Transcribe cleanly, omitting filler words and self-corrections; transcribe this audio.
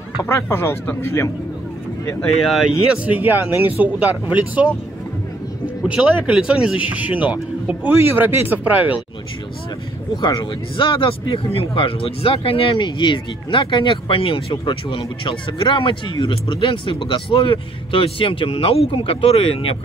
Поправь, пожалуйста, шлем. Если я нанесу удар в лицо, у человека лицо не защищено. У европейцев правило. Научился ухаживать за доспехами, ухаживать за конями, ездить на конях. Помимо всего прочего, он обучался грамоте, юриспруденции, богословию, то есть всем тем наукам, которые необходимы.